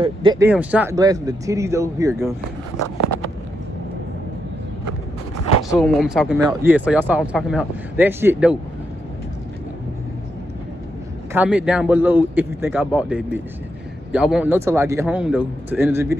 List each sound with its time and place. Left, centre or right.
0.0 s speech: centre
0.5 s speech: centre
5.7 s speech: centre
11.3 s speech: centre